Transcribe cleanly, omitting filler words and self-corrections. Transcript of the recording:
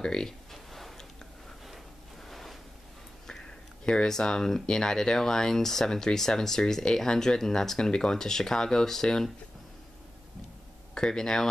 Here is United Airlines 737 Series 800, and that's going to be going to Chicago soon. Caribbean Airlines.